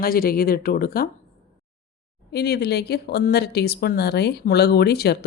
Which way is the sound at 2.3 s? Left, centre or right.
Left.